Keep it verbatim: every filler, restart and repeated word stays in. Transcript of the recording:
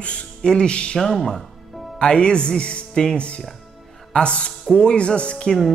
Ele chama a existência as coisas que